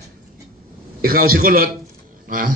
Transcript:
Ikaw si Kulot, ha?